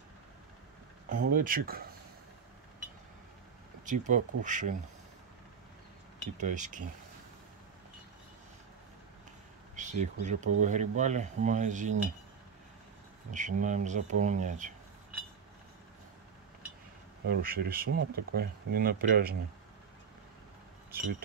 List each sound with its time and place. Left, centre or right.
1.0 s speech: centre
3.8 s speech: centre
6.3 s speech: centre
9.8 s speech: centre
13.3 s speech: centre
17.3 s speech: right